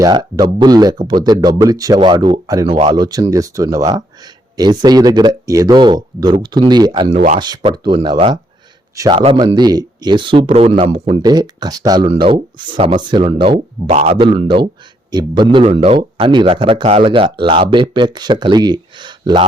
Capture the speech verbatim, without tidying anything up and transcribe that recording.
డబ్బులు లేకపోతే డబ్బులు ఇచ్చేవాడు అని నువ్వు ఆలోచన చేస్తున్నావా? ఏసయ్య దగ్గర ఏదో దొరుకుతుంది అని నువ్వు ఆశపడుతూ ఉన్నావా? చాలామంది యేసు ప్రభువుని నమ్ముకుంటే కష్టాలుండవు, సమస్యలుండవు, బాధలుండవు, ఇబ్బందులుండవు అని రకరకాలుగా లాభాపేక్ష కలిగి లా.